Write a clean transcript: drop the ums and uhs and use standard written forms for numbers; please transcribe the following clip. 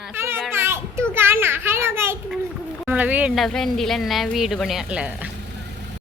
നമ്മളെ വീടിന്റെ ഫ്രണ്ടിൽ തന്നെ വീട് പണിയല്ലേ.